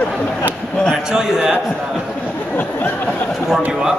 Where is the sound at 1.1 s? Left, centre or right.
Centre.